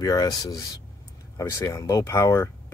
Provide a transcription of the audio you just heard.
WRS is obviously on low power.